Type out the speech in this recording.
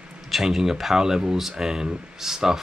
Changing your power levels and stuff.